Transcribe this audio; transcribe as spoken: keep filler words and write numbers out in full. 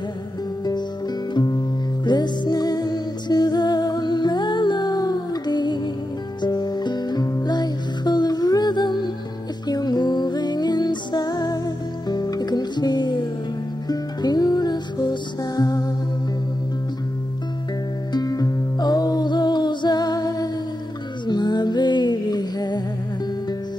Listening to the melodies, life full of rhythm. If you're moving inside, you can feel beautiful sounds. Oh, those eyes my baby has.